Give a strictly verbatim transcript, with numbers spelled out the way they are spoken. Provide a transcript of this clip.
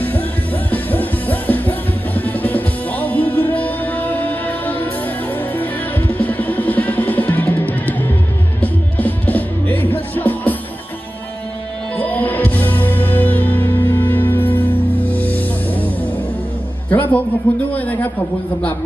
ขอบคุณครับ เอ้ย ครับผมขอบคุณด้วยนะครับขอบคุณสำหรับ